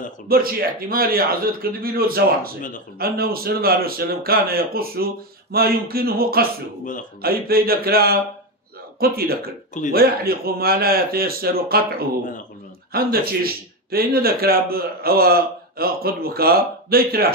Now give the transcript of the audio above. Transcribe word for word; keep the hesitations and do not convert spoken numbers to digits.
برشي احتمال يا حضرت كردبي له زواج أنه صلى الله عليه وسلم كان يقص ما يمكنه قصة، أي بيدكرا قتل كرد، ويحلق ما لا يتيسر قطعه. هندشش بين ذكرى أو قطبك ديترا.